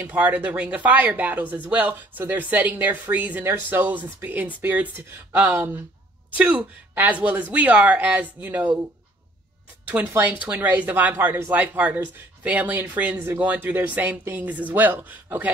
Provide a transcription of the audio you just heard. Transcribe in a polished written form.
Part of the Ring of Fire battles as well. So they're setting their frees and their souls and spirits too, as well as we are, as you know, twin flames, twin rays, divine partners, life partners, family and friends are going through their same things as well. Okay.